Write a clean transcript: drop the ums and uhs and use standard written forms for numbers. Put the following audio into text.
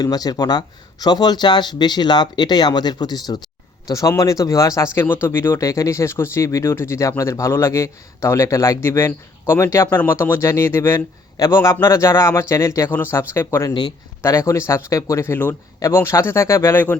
মাছের পোনা। সফল চাষ, বেশি লাভ, এটাই আমাদের প্রতিশ্রুতি। তো সম্মানিত ভিউয়ার্স, আজকের মতো ভিডিওটা এখানেই শেষ করছি। ভিডিওটি যদি আপনাদের ভালো লাগে তাহলে একটা লাইক দিবেন, কমেন্টে আপনার মতামত জানিয়ে দেবেন এবং আপনারা যারা আমার চ্যানেলটি এখনও সাবস্ক্রাইব করেননি তারা এখনই সাবস্ক্রাইব করে ফেলুন এবং সাথে থাকা বেল আইকন।